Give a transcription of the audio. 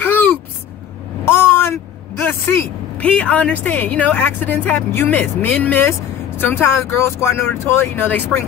Poops on the seat. Pee, I understand. You know, accidents happen. You miss. Men miss. Sometimes girls squatting over the toilet, you know, they sprinkle.